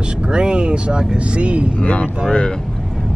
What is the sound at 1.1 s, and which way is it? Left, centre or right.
Speech, right.